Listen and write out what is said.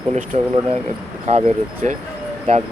কোলেস্ট্রলগুলো খা বেরোচ্ছে, দাগ।